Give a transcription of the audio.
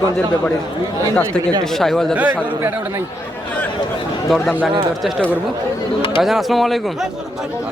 গঞ্জের ব্যাপারীর কাছ থেকে একটি শাহিওয়াল জাতের ষাঁড় গরু দরদাম জানিয়ে দেওয়ার চেষ্টা করব। ভাইজান, আসসালামু আলাইকুম।